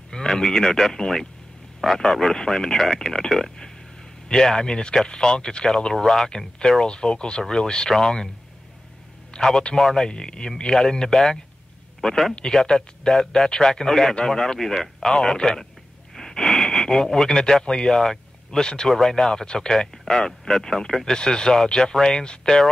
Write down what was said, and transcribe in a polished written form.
And we, you know, definitely, I thought, wrote a slamming track, you know, to it. Yeah, I mean, it's got funk, it's got a little rock, and Therrell's vocals are really strong. And how about tomorrow night? You got it in the bag? What's that? You got that track in the bag tomorrow? That'll be there. Oh, okay. Well, we're going to definitely listen to it right now, if it's okay. Oh, that sounds great. This is Jeff Raines, Theryl.